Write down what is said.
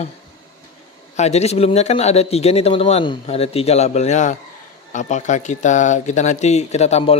Nah, jadi sebelumnya kan ada tiga nih teman-teman, ada tiga labelnya. Apakah kita nanti kita tambah